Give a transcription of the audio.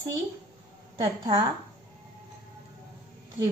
तथा।